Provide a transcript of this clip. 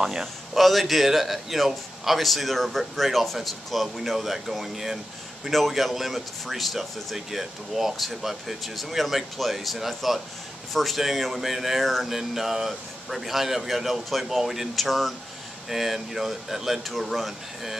On you. Well, they did. You know, obviously they're a great offensive club. We know that going in. We know we got to limit the free stuff that they get, the walks, hit by pitches, and we got to make plays. And I thought the first inning, you know, we made an error, and then right behind that we got a double play ball. We didn't turn, and you know that led to a run.